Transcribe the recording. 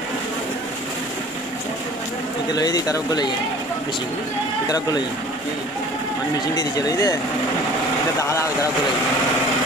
Ite loi de, itara uggwá loi, machine. Itara uggwá loi. Mane machine di dise loi de. Ita dahá dahá itara uggwá loi.